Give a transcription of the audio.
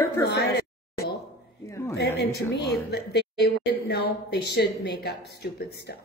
Lie to people. Yeah. Oh, yeah, and to me, they didn't know they should make up stupid stuff.